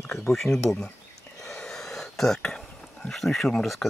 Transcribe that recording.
Как бы очень удобно. Так, что еще вам рассказать?